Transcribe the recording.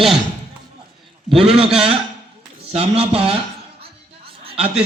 बोलू नका, सामना पहा. अतिशय.